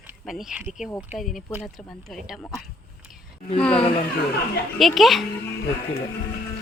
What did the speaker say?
ಬನ್ನಿ, ಅದಕ್ಕೆ ಹೋಗ್ತಾ ಇದ್ದೀನಿ. ಪೂಲ್ ಹತ್ರ ಬಂತು ಐಟಮು. ಏಕೆ? ಗೊತ್ತಿಲ್ಲ.